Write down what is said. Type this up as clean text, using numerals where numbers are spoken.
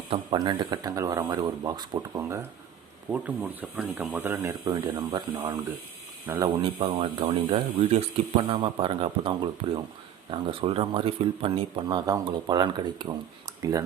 மொத்தம் 12 கட்டங்கள் வர மாதிரி ஒரு பாக்ஸ் போட்டுக்கோங்க. போட்டு முடிச்சப்பறம் நீங்கள் முதல்ல நிரப்ப வேண்டிய நம்பர் 4. நல்லா உன்னிப்பாக கவனிங்க. வீடியோ ஸ்கிப் பண்ணாமல் பாருங்கள், அப்போ தான் உங்களுக்கு புரியும். நாங்கள் சொல்கிற மாதிரி ஃபில் பண்ணி பண்ணால் தான் உங்களுக்கு பலன் கிடைக்கும். இல்லைன்னா.